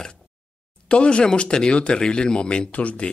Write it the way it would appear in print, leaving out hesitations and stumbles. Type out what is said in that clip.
Todos hemos tenido terribles momentos de